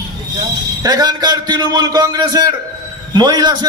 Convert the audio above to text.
এখানকার তৃণমূল কংগ্রেসের মহিলা।